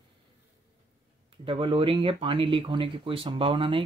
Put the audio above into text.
Double O-ring है, पानी leak होने की कोई संभावना नहीं।